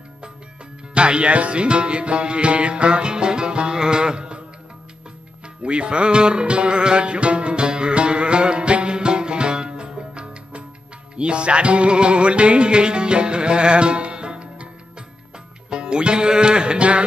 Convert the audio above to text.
يا سيدي ويفرج ربي يسعدوا الأيام ويهنى.